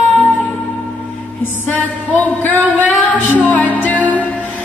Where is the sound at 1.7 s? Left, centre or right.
Left.